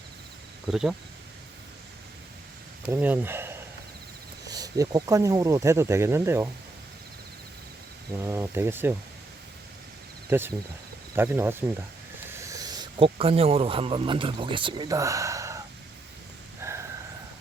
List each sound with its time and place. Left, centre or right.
0.7 s speech: centre
2.9 s speech: centre
8.2 s speech: centre
10.2 s speech: centre
16.6 s a sound: centre